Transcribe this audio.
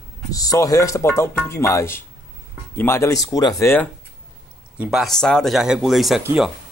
Só resta botar o tubo de imagem. Imagem dela escura, véia, embaçada, já regulei isso aqui, ó.